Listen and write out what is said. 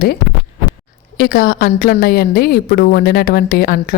ఇక అంట్లు ఉన్నాయండి. ఇప్పుడు వండినటువంటి అంట్లు.